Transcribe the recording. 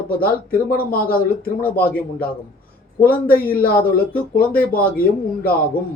இருப்பதால் திருமணமாகாதவர்களுக்கு திருமண பாக்கியம் உண்டாகும். குழந்தை இல்லாதவர்களுக்கு குழந்தை பாக்கியம் உண்டாகும்.